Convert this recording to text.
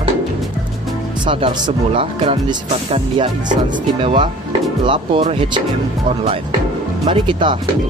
Sadar semula kerana disifatkan dia insan istimewa, lapor HM Online. Mari kita.